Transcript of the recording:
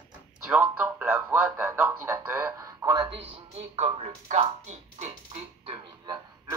Tu entends la voix d'un ordinateur qu'on a désigné comme le KITT 2000. Le